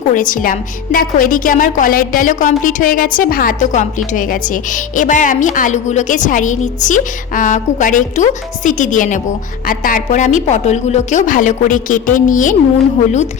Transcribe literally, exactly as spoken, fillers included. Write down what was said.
করেছিলাম। দেখো, এদিকে আমার কলাইয়ের ডালও কমপ্লিট হয়ে গেছে, ভাতও কমপ্লিট হয়ে গেছে। এবার আমি আলুগুলোকে ছাড়িয়ে নিচ্ছি, কুকারে একটু সিটি দিয়ে নেব। আর তারপর আমি পটলগুলোকেও ভালো করে কেটে নিয়ে নুন হলুদ।